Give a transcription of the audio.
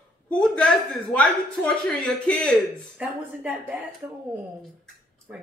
Who does this? Why are you torturing your kids? That wasn't that bad though.